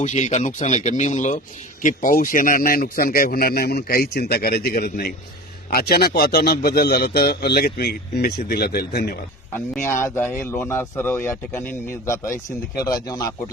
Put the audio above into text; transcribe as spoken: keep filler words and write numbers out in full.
पाऊस येईल का, नुकसान होईल का? मी म्हणलो की पाऊस येणार नाही, नुकसान काही होणार नाही, म्हणून काही चिंता करायची गरज नाही. अचानक वातावरणात बदल झाला तर लगेच मी मेसेज दिला जाईल. धन्यवाद. आणि मी आज आहे लोणार सरोवर या ठिकाणी. मी जात आहे सिंदखेड राजाहून अकोटला.